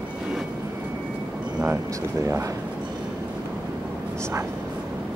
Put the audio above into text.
Nadam se da ja sad.